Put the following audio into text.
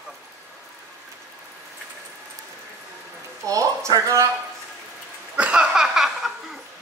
어? 잘 가라.